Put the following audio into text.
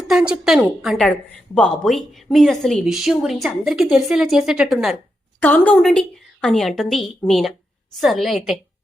అని చెప్తాను అంటాడు. బాబోయ్, మీరు అసలు ఈ విషయం గురించి అందరికీ తెలిసేలా చేసేటట్టున్నారు, కామ్గా ఉండండి అని అంటుంది మీనా. సర్లే అయితే.